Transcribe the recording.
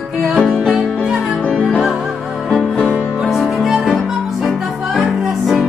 Que a tu mente harán volar. Por eso que te armamos esta farra sin